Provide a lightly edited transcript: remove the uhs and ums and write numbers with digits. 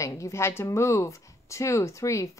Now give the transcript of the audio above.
You've had to move 2, 3,